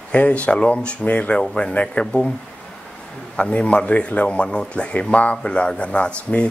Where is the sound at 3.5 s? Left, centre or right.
Left.